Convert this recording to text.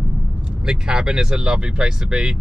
The cabin is a lovely place to be.